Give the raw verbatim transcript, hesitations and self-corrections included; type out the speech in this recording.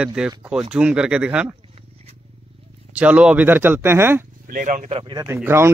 देखो जूम करके दिखा ना। चलो अब इधर चलते हैं प्ले ग्राउंड की तरफ। इधर देखिए। ग्राउंड।